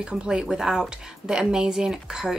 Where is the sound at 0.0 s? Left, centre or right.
Centre.